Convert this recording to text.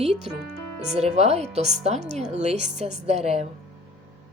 Вітру зривають останнє листя з дерев.